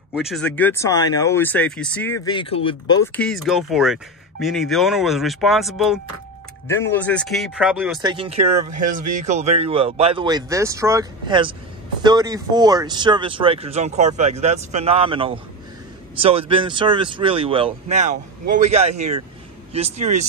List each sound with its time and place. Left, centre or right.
0.1 s speech: centre
2.2 s speech: centre